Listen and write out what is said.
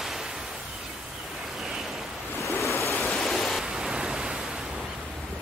(no speech)